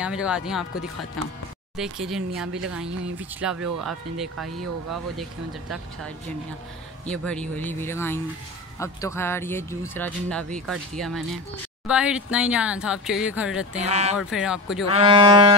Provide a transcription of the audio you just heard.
भी लगा दी, आपको दिखाता हूँ। देखिए झंडियाँ भी लगाई हुई, पिछला व्लॉग आपने देखा ही होगा, वो देखें उधर तक सारी झंडियाँ ये भरी हुई भी लगाई हैं। अब तो खैर ये दूसरा झंडा भी कर दिया मैंने। बाहर इतना ही जाना था, अब चलिए घर रहते हैं और फिर आपको जो।